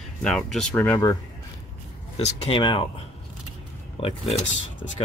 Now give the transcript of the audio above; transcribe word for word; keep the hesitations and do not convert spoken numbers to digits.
Now, just remember, this came out like this. It's got